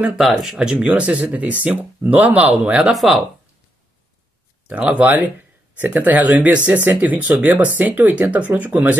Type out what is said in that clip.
Comentários. A de 1975, normal, não é a da FAO. Então ela vale R$ 70 o MBC, 120 soberba, 180 flor de cume. Mas